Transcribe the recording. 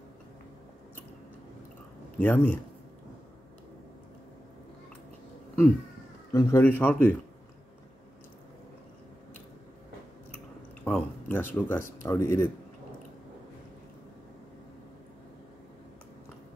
Yummy. And very salty. Wow, yes, look guys, I already eat it.